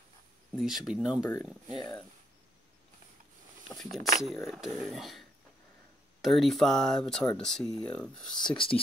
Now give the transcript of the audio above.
These should be numbered. Yeah. If you can see it right there. 35, it's hard to see, of 60.